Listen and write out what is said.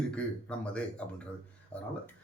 இருக்குது நம்மது அப்படின்றது. அதனால்.